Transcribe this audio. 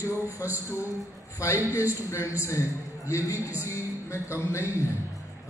जो first to 5 के students हैं ये भी किसी में कम नहीं है।